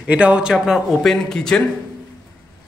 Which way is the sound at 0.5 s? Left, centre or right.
Centre.